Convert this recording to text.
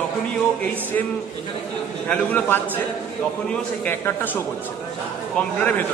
যখনই ও এই সেম ভ্যালুগুলো পাচ্ছে, তখনই ও সেই ক্যারেক্টারটা শো করছে কম্পিউটারের ভেতরে।